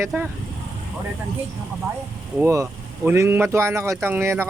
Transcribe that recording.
Ita. O, retang gate nung kabayo. Wa. Uling matua na ka, itang e na